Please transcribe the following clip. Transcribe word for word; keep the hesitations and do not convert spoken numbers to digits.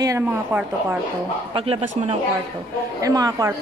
Ayan ang mga kwarto-kwarto. Paglabas mo ng kwarto, ayan mga kwarto.